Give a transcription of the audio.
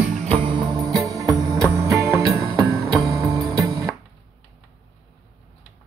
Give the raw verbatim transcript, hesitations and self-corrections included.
(no speech)